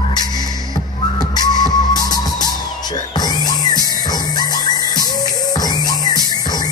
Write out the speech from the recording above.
Check.